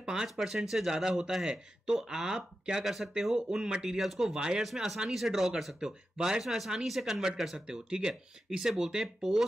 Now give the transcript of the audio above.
5% से ज्यादा होता है तो आप क्या कर सकते हो, उन मटेरियल्स को वायर्स में आसानी से ड्रॉ कर सकते हो, वायर्स में आसानी से कन्वर्ट कर सकते हो, ठीक है। इसे बोलते हैं पोस्ट।